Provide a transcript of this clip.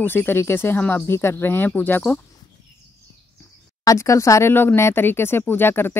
उसी तरीके से हम अब भी कर रहे हैं पूजा को। आजकल सारे लोग नए तरीके से पूजा करते।